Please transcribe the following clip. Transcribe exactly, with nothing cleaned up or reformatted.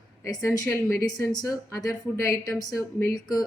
Essential medicines, other food items, milk.